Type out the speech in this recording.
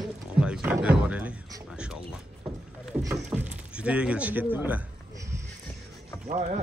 Alloh yuklab berib yuboraylik. Mashalloh. Juda yengil chiqib ketdi bular.